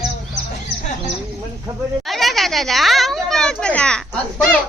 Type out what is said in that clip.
મને ખબર. અરે દાદા, દાદા, હું કરો છો બધા? હાથ પકડો.